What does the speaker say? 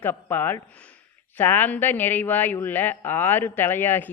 கப்பால் சாந்த நிறைவாயுள்ள ஆறு தலையாகிய.